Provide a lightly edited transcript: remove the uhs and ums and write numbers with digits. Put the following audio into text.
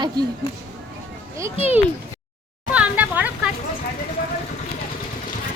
কি এ কি, আমরা বরফ খাচ্ছি।